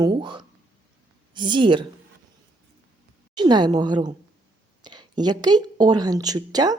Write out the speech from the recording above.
Нюх, зір. Починаємо гру. Який орган чуття